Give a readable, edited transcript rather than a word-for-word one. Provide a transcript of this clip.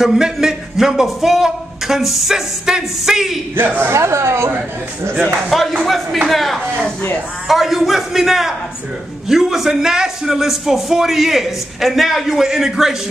Commitment number 4, consistency. Yes. Hello. Yes. Are you with me now? Yes. Are you with me now? You was a nationalist for 40 years, and now you an integration.